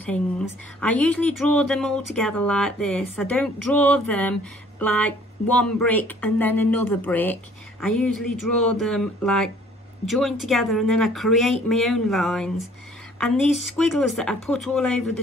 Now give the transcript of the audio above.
Things. I usually draw them all together like this. I don't draw them like one brick and then another brick. I usually draw them like joined together and then I create my own lines. And these squiggles that I put all over the